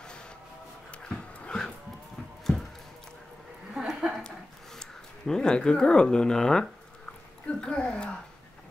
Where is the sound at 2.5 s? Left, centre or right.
Left.